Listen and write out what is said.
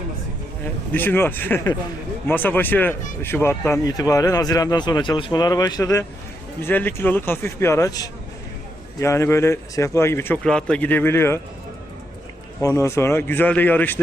Düşün var. Masa başı Şubat'tan itibaren, Haziran'dan sonra çalışmalar başladı. 150 kiloluk hafif bir araç. Yani böyle sehpa gibi çok rahat da gidebiliyor. Ondan sonra güzel de yarıştı.